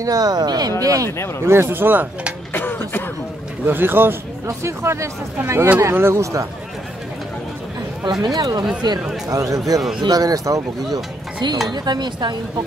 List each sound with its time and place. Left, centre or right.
0.0 s speech: right
1.4 s speech: right
2.5 s throat clearing: left
3.6 s speech: right
8.0 s speech: right
9.3 s speech: right
9.8 s speech: centre
10.0 s speech: right
11.7 s speech: right